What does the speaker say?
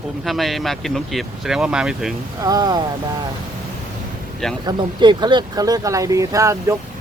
ภูมิถ้าไม่มากินขนมจีบแสดงว่ามาไม่ถึง นะ อย่าง ขนมจีบเขาเรียกอะไรดี ถ้ายก